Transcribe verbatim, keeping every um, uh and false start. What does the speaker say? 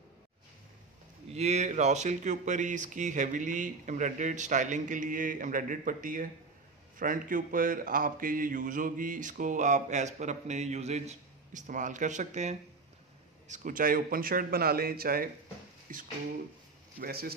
ये raw silk के ऊपर ही इसकी heavily embroidered styling के लिए एम्ब्रॉयडर्ड पट्टी है। फ्रंट के ऊपर आपके ये यूज़ होगी, इसको आप एज़ पर अपने यूजेज इस्तेमाल कर सकते हैं। इसको चाहे ओपन शर्ट बना लें, चाहे इसको वैसे।